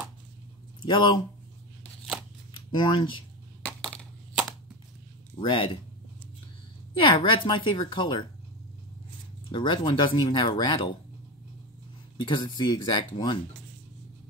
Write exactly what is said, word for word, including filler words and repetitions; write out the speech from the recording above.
Yellow. Orange. Red. Yeah, red's my favorite color. The red one doesn't even have a rattle, because it's the exact one.